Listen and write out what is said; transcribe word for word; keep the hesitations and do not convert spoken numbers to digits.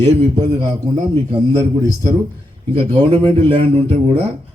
ఏమి ఇబ్బంది కాకుండా మీకు అందరు కూడా ఇస్తారు. ఇంకా గవర్నమెంట్ ల్యాండ్ ఉంటే కూడా.